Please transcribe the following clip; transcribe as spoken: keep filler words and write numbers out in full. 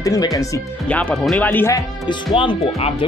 Vacancy यहाँ पर होने वाली है। इस फॉर्म को आप जरूर।